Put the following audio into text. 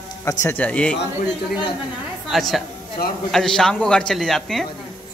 अच्छा, ये शाम को चली जाती हैं। अच्छा, शाम को घर चले जाते हैं।